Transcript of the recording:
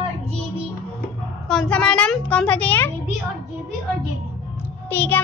और जेबी। कौन सा मैडम, कौन सा चाहिए? जेबी और जेबी और जेबी। ठीक है।